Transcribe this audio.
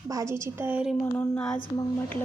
भाजीची तयारी म्हणून आज मग म्हटलं.